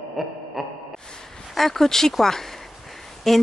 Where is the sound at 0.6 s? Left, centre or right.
Centre.